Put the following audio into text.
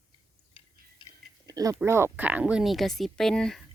รอบๆข้างเบื้องนี้ก็สิเป็น